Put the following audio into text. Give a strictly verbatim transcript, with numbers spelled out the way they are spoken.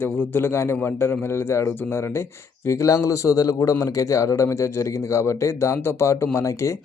వృద్ధులు కానీ ఒంటరి మహిళలు అయితే అడుగుతున్నారండి. వికలాంగుల సోదరులు కూడా మనకైతే అడగడం అయితే జరిగింది. కాబట్టి దాంతోపాటు మనకి.